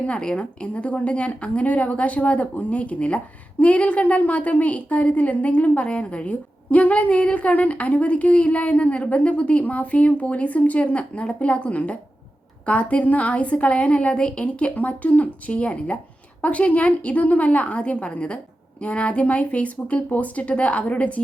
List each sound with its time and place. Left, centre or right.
0.1 s a woman's voice: left